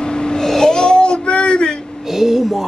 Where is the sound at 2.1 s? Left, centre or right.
Centre.